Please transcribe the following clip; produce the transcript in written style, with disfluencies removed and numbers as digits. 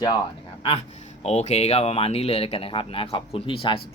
ยอดนะครับอ่ะโอเคก็ประมาณนี้เลยแล้วกันนะครับนะขอบคุณพี่ชายสุด